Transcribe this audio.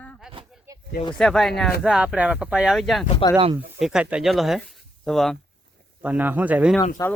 એવું છે ભાઈ. ને જા આપણે હવે કપાઈ આવી જાય ને, કપાસ આમ દેખાય તો જલો હે જોવા, પણ શું છે, વીણવાનું ચાલુ.